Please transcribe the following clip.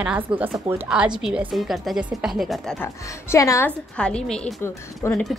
शहनाज गिल का सपोर्ट आज भी वैसे ही करता है जैसे पहले करता था। शहनाज हाल ही में एक उन्होंने।